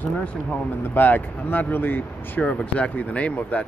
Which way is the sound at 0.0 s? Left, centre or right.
Centre.